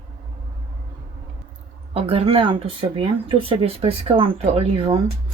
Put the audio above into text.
Ogarnęłam tu sobie spryskałam to oliwą.